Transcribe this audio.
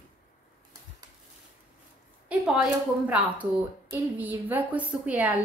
E poi ho comprato Elvive, questo qui è al